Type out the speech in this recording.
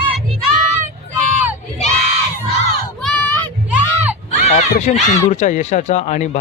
Operation सिंदूरच्या यशाचा आणि.